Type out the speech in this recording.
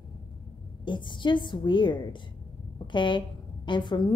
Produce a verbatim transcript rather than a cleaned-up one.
It's just weird, okay? And for me,